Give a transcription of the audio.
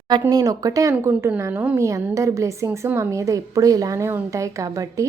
But నేను ఒక్కటే అనుకుంటున్నాను, మీ అందరి బ్లెస్సింగ్స్ మా మీద ఎప్పుడూ ఇలానే ఉంటాయి కాబట్టి.